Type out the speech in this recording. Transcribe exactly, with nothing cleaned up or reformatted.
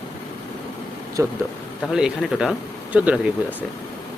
চোদ্দো। তাহলে এখানে টোটাল চোদ্দোটা ত্রিভুজ আছে।